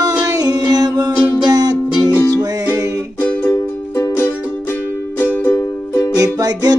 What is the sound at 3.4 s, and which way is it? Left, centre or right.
Music, left.